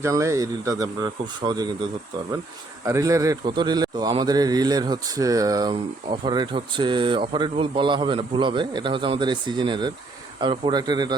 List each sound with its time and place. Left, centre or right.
0.0 s a man's voice: centre
2.8 s a man's voice: centre